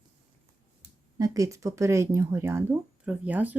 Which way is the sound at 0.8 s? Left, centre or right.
Centre.